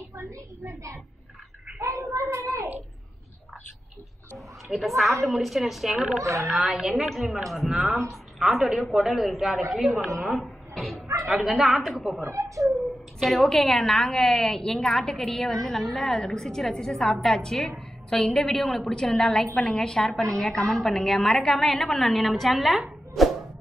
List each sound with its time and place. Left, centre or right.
0.1 s a woman's voice: right
1.8 s a sound: right
4.6 s a woman's voice: centre
10.2 s dog: centre
11.2 s a woman's voice: centre
12.3 s speech: right
13.2 s a woman's voice: centre